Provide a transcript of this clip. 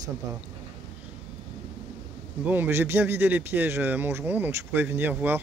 Sympa. Bon, mais j'ai bien vidé les pièges à Montgeron, donc je pourrais venir voir